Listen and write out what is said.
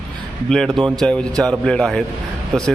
Blade दोनच्या ऐवजी चार ब्लेड आहेत. तसेच.